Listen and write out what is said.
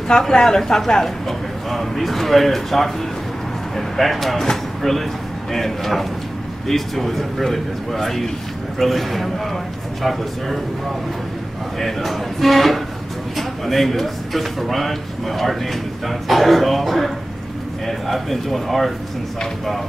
Talk louder, talk louder. Okay, these two right here are chocolate, and the background is acrylic, and these two is acrylic as well. I use acrylic and chocolate syrup. And my name is Christopher Rhymes. My art name is Dante Saul. And I've been doing art since I was about